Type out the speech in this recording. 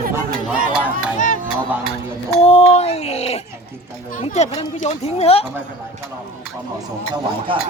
มากเหนื่อยน้อยก็ว่าไปเนาะบางโรงเรียนเนี่ย โอ้ย แข่งติดกันเลย มึงเก็บไปแล้วมึงก็โยนทิ้งไปเถอะ ก็ไม่เป็นไรก็ลองดูความเหมาะสมถ้าไหวก็